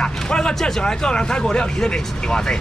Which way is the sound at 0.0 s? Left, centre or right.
Centre.